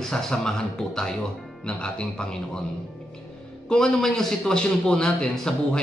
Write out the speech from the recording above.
Sasamahan po tayo ng ating Panginoon. Kung ano man yung sitwasyon po natin sa buhay.